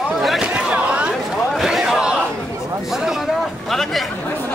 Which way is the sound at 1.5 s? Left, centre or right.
Centre.